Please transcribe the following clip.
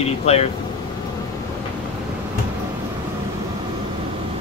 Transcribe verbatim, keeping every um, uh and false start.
D player.